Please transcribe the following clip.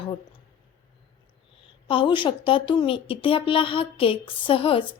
आहोत. पाहू शकता तुम्ही, इथे आपला हा केक सहज.